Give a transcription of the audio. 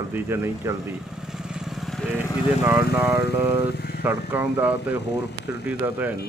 چلدی جاں نہیں چلدی۔ اتے ایہدے نال نال سڑکاں دا اتے ہور فیسلٹی دا تاں۔